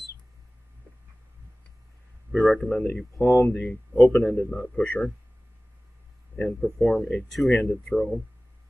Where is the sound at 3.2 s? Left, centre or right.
Left.